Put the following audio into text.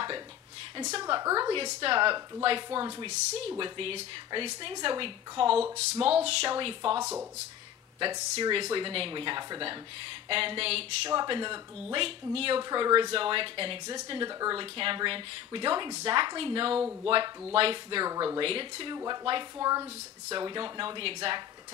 And some of the earliest life forms we see with these are these things that we call small shelly fossils. That's seriously the name we have for them. And they show up in the late Neoproterozoic and exist into the early Cambrian. We don't exactly know what life they're related to, what life forms, so we don't know the exact